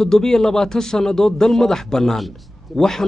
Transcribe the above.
27 sannadood dal madax bannaan waxaan.